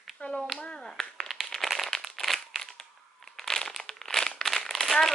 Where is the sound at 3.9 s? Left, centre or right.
Centre.